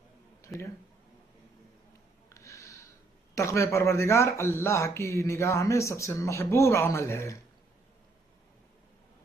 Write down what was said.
ठीक है, तक़वा परवरदिगार अल्लाह की निगाह में सबसे महबूब अमल है।